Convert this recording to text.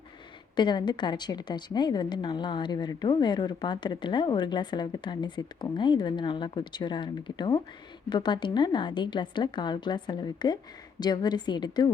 இப்போ இதை வந்து கரைச்சி எடுத்தாச்சுங்க. இது வந்து நல்லா ஆறி வரட்டும். வேறு ஒரு பாத்திரத்தில் ஒரு கிளாஸ் அளவுக்கு தண்ணி சேர்த்துக்கோங்க. இது வந்து நல்லா கொதிச்சு வர ஆரம்பிக்கட்டும். இப்போ பார்த்திங்கன்னா நான் அதே கிளாஸில் 1/4 கிளாஸ் அளவுக்கு ஜவ்வரிசி எடுத்து